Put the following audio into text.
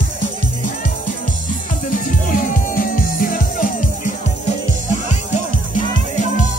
Hambe mthimoni.